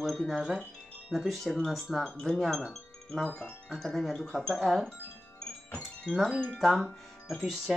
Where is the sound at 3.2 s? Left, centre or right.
Centre.